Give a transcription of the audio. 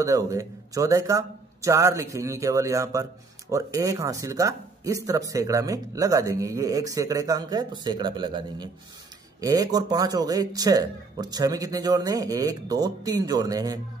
हो गए, 14 का 4 लिखेंगे केवल यहाँ पर, और एक हासिल का इस तरफ सैकड़ा में लगा देंगे। ये एक सैकड़े का अंक है तो सैकड़ा पे लगा देंगे। 1 और 5 हो गए 6, और 6 में कितने जोड़ने हैं, 1 2 3 जोड़ने हैं।